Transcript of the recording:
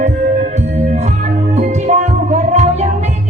คนที่ดังกว่าเรายังไม่